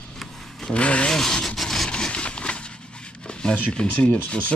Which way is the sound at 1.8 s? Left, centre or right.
Left.